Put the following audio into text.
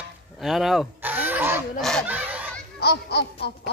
Ayan oh. Ayan, lagad, lagad. Oh.